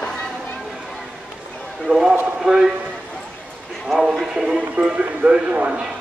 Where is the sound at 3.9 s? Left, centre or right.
Centre.